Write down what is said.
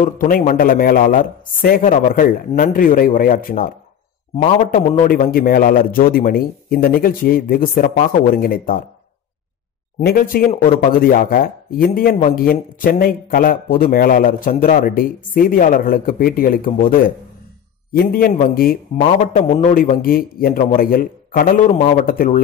துணை மண்டல மேலாளர் சேகர் அவர்கள் நன்றியுரை உரையாற்றினார். மாவட்ட முன்னோடி வங்கி மேலாளர் ஜோதிமணி இந்த நிகழ்ச்சியை வெகு சிறப்பாக ஒருங்கிணைத்தார். நிகழ்ச்சியின் ஒரு பகுதியாக இந்தியன் வங்கியின் சென்னை கள பொது மேலாளர் சந்திரா ரெட்டி செய்தியாளர்களுக்கு பேட்டியளிக்கும் போது, இந்தியன் வங்கி மாவட்ட முன்னோடி வங்கி என்ற முறையில் கடலூர் மாவட்டத்தில் உள்ள